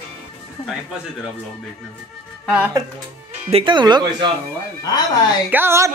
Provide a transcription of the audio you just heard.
Time pass है तेरा blog देखने को। हाँ देखते तुम लोग? हाँ भाई। क्या बात।